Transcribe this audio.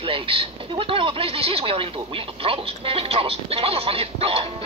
Place. What kind of a place this is we are into? We into troubles. Big troubles. Let's vamos from here. Pronto.